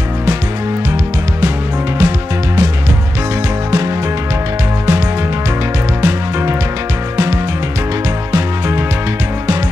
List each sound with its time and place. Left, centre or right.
2.0 s music: right
8.3 s music: right